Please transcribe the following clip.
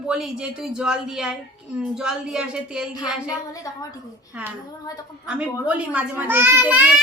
বলি যে তুই জল দিয়ে আয়, জল দিয়ে আসে, তেল দিয়ে আসে। ঠান্ডা হলে তখন ঠিক হয়ে যায়। হ্যাঁ। ঠান্ডা যখন হয় তখন পুরো গরম আমি বলি মাঝে হয়ে যায়। মাঝে এসিতে গিয়ে।